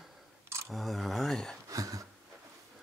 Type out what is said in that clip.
All right.